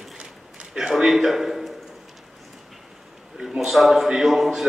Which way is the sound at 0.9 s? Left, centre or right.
Centre.